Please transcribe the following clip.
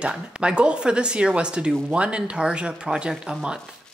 Done. My goal for this year was to do one Intarsia project a month.